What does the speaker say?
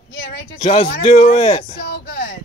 Yeah, right. Just do it. So good.